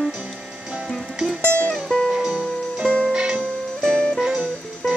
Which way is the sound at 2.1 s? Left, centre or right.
Centre.